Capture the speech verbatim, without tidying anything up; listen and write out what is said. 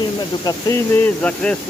Film edukacyjny z zakresu.